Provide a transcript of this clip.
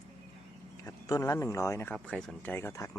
ครับต้นละ100นะครับ ใครสนใจก็ทัก